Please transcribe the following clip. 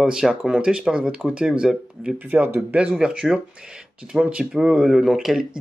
Aussi à commenter. J'espère que de votre côté, vous avez pu faire de belles ouvertures. Dites-moi un petit peu dans quel